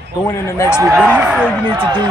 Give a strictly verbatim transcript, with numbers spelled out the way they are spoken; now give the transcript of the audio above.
Going into next week, what do you feel you need to do?